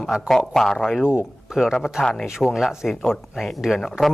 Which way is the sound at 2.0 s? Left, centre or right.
Centre.